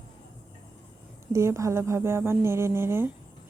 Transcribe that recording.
দিয়ে ভালোভাবে আবার নেড়ে নেড়ে।